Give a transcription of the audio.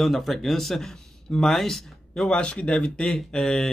Da fragrância, mas eu acho que deve ter.